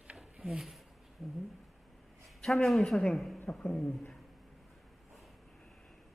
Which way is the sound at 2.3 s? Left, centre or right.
Centre.